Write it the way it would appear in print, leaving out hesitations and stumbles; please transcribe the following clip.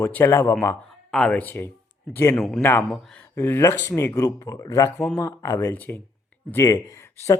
ચલાવવામાં આવે છે, જેનું નામ લક્ષ્મી ગ્રુપ રાખવામાં આવેલ છે, જે.